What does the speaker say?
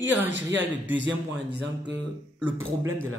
Il renchérit avec le deuxième point en disant que le problème de la